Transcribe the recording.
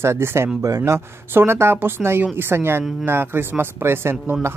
December, no? So natapos na yung isa niyan na Christmas present nung